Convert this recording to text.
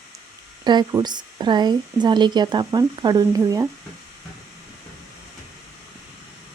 Dry fruits fry झाले की आता आपण काढून घेऊया.